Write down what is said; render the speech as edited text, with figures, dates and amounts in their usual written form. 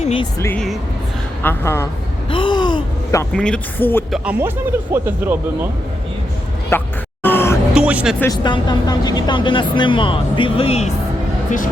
Мій слід. Ага. О, так, мені тут фото. А можна ми тут фото зробимо? Так. Точно, це ж там, там, там, тільки там, де нас нема. Дивись. Це ж.